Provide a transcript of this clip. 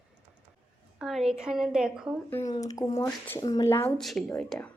আর এখানে দেখো কুমড় লাউ ছিল এটা।